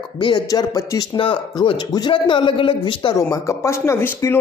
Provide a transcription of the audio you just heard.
2025ના રોજ ગુજરાતના અલગ અલગ વિસ્તારોમાં કપાસના 20 કિલો.